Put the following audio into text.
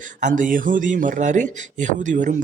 அந்த யகூதியும் வர்றாரு. யகூதி வரும்.